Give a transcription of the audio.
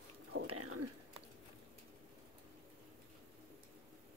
Pull down.